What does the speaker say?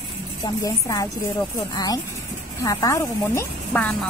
ចាំយើងស្រាវជ្រាវរកខ្លួនឯងថាតើរូបមន្តនេះបានមក។